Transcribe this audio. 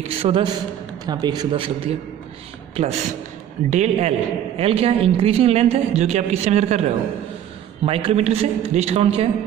110, यहाँ पे 110 रख दिया, plus del L, L क्या है? इंक्रीजिंग लेंथ है, जो कि आप किससे मेजर कर रहे हो? माइक्रोमीटर से। लीस्ट काउंट क्या है?